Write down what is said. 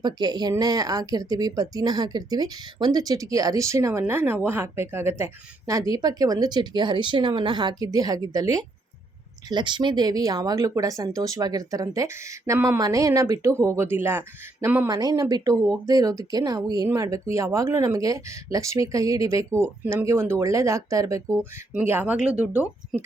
ದೀಪಕ್ಕೆ ಎಣ್ಣೆ ಹಾಕಿರ್ತೀವಿ, ಪತ್ತಿನ ಹಾಕಿರ್ತೀವಿ, ಒಂದು ಚಿಟಿಕೆ ಅರಿಶಿಣವನ್ನು ನಾವು ಹಾಕಬೇಕಾಗತ್ತೆ. ಆ ದೀಪಕ್ಕೆ ಒಂದು ಚಿಟಿಕೆ ಅರಿಶಿಣವನ್ನು ಹಾಕಿದ್ದೇ ಆಗಿದ್ದಲ್ಲಿ ಲಕ್ಷ್ಮೀ ದೇವಿ ಯಾವಾಗಲೂ ಕೂಡ ಸಂತೋಷವಾಗಿರ್ತಾರಂತೆ, ನಮ್ಮ ಮನೆಯನ್ನು ಬಿಟ್ಟು ಹೋಗೋದಿಲ್ಲ. ನಮ್ಮ ಮನೆಯನ್ನು ಬಿಟ್ಟು ಹೋಗದೇ ಇರೋದಕ್ಕೆ ನಾವು ಏನು ಮಾಡಬೇಕು? ಯಾವಾಗಲೂ ನಮಗೆ ಲಕ್ಷ್ಮಿ ಕೈ ಹಿಡಿಬೇಕು, ನಮಗೆ ಒಂದು ಒಳ್ಳೇದಾಗ್ತಾ ಇರಬೇಕು, ನಮಗೆ ಯಾವಾಗಲೂ ದುಡ್ಡು.